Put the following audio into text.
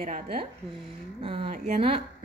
Beradi. Yana.